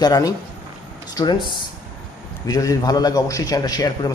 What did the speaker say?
রানী। Students, ভিডিওটি যদি ভালো লাগে অবশ্যই চ্যানেলটা শেয়ার করে।